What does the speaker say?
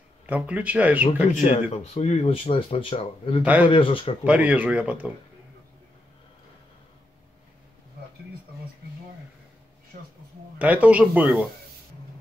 Да включай, что как едет. Выключай там свою и начинай сначала. Или ты порежешь как угодно. Порежу я потом. Да, 300 на спидометре. Сейчас посмотрим. Да это уже было.